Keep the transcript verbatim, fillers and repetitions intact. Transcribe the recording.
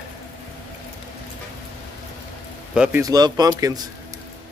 Puppies love pumpkins.